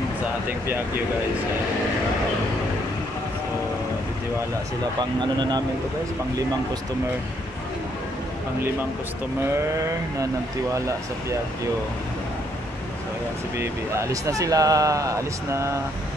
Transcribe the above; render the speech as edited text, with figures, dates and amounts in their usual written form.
Sa ating Piaggio, guys. Ayan. So, titiwala sila. Pang ano na namin to, guys, pang limang customer. Pang limang customer na nagtiwala sa Piaggio. So ayan si baby. Alis na sila. Alis na.